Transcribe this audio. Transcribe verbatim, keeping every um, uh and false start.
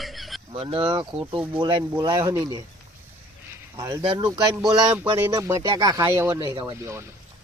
મને ખોટું બોલાઈને બોલાયો નહીં ને, હળદરનું કઈ બોલાય પણ એને બટાકા ખાય એવો નહીં રવા દેવાનો.